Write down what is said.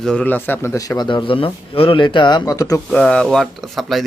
জহুরুল আছে আপনাদের সেবা দেওয়ার জন্য। জহুরুল, এটা কতটুক ওয়াট সাপ্লাই?